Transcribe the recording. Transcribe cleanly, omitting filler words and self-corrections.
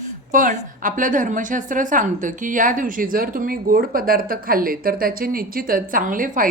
पण आपलं धर्मशास्त्र सांगतं की या दिवशी जर तुम्ही गोड पदार्थ खाल्ले तर त्याचे निश्चितच चांगले फायदे.